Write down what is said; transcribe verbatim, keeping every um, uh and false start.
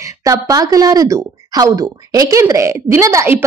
ತಪ್ಪಾಗಲಾರದು. ಹೌದು, ಏಕೆಂದ್ರೆ ದಿನದ.